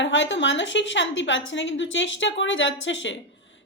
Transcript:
হয়তো মানসিক শান্তি পাচ্ছে না, কিন্তু চেষ্টা করে যাচ্ছে সে।